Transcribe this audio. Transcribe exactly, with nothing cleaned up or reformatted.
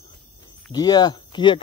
Gia Kia.